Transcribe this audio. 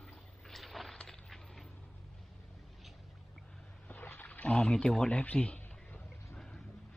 อ๋อมันจะวอดแล้วสิ